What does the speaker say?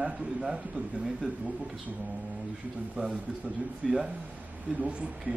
È nato praticamente dopo che sono riuscito a entrare in questa agenzia e dopo che